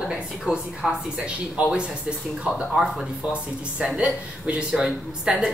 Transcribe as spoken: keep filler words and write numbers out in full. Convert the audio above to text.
The Maxi-Cosi car seats actually always has this thing called the R forty-four safety standard, which is your standard.